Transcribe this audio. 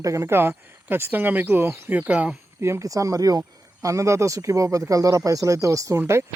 కనుక ఖచ్చితంగా మీకు ఈ యొక్క PM Kisan మరియు అన్నదాత సుఖీభవ పథకాల ద్వారా పైసలు అయితే వస్తూ ఉంటాయి.